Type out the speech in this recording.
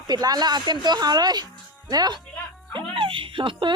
ปิดร้านแล้วเอาเตรียมตัวเฮาเลย เร็ว